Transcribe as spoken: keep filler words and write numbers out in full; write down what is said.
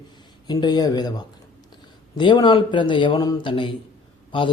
இன்றைய வேதவாக்கு. தேவனால் பிறந்த எவனும் தன்னை.